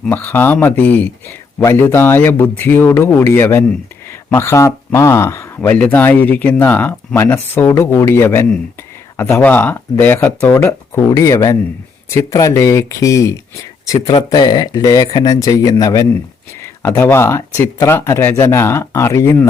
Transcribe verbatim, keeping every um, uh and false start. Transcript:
മഹാമതി വലുതായ ബുദ്ധിയോടുകൂടിയവൻ, മഹാത്മാ വലുതായിരിക്കുന്ന മനസ്സോടുകൂടിയവൻ അഥവാ ദേഹത്തോട് കൂടിയവൻ, ചിത്രലേഖി ചിത്രത്തെ ലേഖനം ചെയ്യുന്നവൻ അഥവാ ചിത്രരചന അറിയുന്ന.